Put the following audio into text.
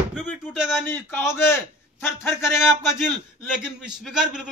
फिर भी टूटेगा नहीं। कहोगे थर थर करेगा आपका दिल, लेकिन स्पीकर बिल्कुल।